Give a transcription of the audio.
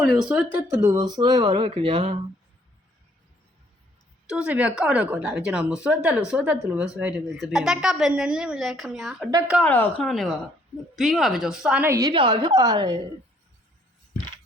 လေဆွဲတက်တယ်လို့ဆွဲပါတော့ခင်ဗျာ။သူစပြကောက်တော့ကောက်တာပဲကျွန်တော်မဆွဲတက်လို့ဆွဲတက်တယ်လို့ပဲဆွဲတယ်ပဲတပင်း အသက်ကဘယ်နှစ်နှစ်လဲခင်ဗျာ။ အသက်ကတော့ခဏနေပါပြီးမှပဲကျွန်တော်စာနဲ့ရေးပြပါဖြစ်ပါတယ်။